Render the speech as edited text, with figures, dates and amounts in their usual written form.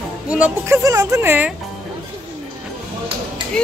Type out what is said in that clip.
Bu kızın adı ne?